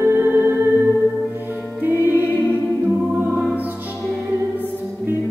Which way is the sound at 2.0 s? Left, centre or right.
Right.